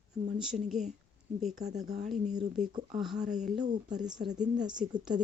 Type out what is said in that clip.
ಮನುಷ್ಯನಿಗೆ ಬೇಕಾದ ಗಾಳಿ, ನೀರು ಬೇಕು. ಆಹಾರ ಎಲ್ಲವೂ ಪರಿಸರದಿಂದ ಸಿಗುತ್ತದೆ.